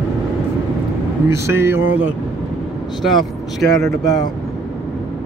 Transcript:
You see all the stuff scattered about.